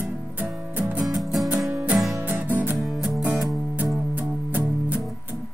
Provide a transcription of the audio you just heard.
(no speech)